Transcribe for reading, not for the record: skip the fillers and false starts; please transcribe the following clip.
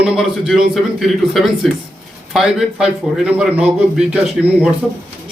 Number হচ্ছে 01732765854। এই নম্বরে নগদ, বিকাশ, ইমো, হোয়াটসঅ্যাপ।